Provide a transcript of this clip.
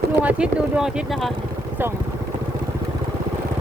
ดวงอาทิตย์ดูดวงอาทิตย์นะคะส่อง